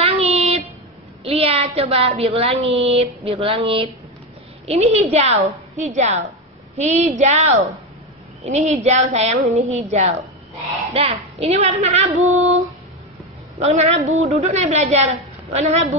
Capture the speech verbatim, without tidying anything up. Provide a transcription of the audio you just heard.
Langit. Lihat coba, biru langit, biru langit. Ini hijau, hijau, hijau. Ini hijau sayang, ini hijau. Dah, ini warna abu. Warna abu, duduk naik belajar. Warna abu.